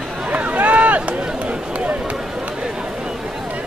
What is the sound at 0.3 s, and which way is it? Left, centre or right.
Run, right.